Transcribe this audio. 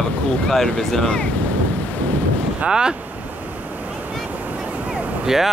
A cool kite of his own. Huh? Yeah.